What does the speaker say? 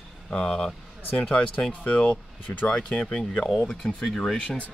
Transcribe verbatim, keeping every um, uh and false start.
Uh, sanitized tank fill. If you're dry camping, you got all the configurations.